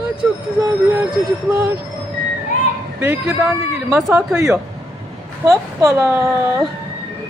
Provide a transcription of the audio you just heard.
Çok güzel bir yer çocuklar. Bekle, ben de geleyim. Masal kayıyor. Hoppala.